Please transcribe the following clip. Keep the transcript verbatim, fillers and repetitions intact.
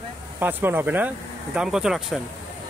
পাঁচ মণ হবে না? দাম কত রাখছেন?